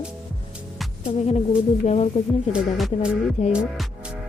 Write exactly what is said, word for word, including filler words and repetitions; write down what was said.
তবে এখানে গুঁড়ো দুধ ব্যবহার করেছিলাম, সেটা দেখাতে পারিনি, যাই হোক।